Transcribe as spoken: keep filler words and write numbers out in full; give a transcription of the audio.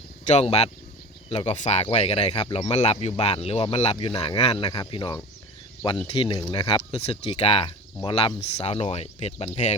จองบัตรแล้วก็ฝากไว้ก็ได้ครับ เรามารับอยู่บ้านหรือว่ามารับอยู่หน้างานนะครับ พี่น้อง วันที่หนึ่งนะครับพฤศจิกาหมอลำสาวน้อยเพชรบันแพง